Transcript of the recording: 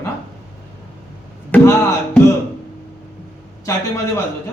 ना. धा ग चाटेमध्ये वाजवायचं.